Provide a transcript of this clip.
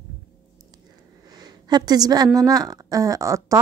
هبتدي بقى ان أنا اقطعه.